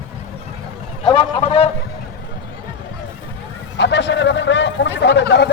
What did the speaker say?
এবং আমাদের আকর্ষণীয় রেফারি অনুষ্ঠিত হবে। যারা।